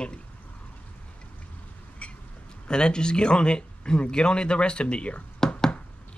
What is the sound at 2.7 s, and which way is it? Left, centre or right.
Speech, left.